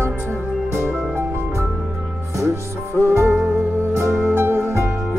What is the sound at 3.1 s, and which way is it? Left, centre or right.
Music, right.